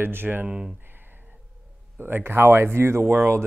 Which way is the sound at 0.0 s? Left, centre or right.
Right.